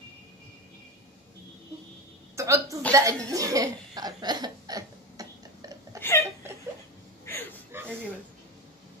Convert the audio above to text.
تحطه في دقني، عارفه؟ ماشي بس.